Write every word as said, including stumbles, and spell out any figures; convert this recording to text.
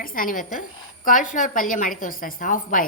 Friends, ನಾನಿವತ್ತು cauliflower ಪಲ್ಯ ಮಾಡಿ ತೋರಿಸ್ತಾ ಇದ್ದೀನಿ, ಹಾಫ್ ಬಾಯ್ಲ್.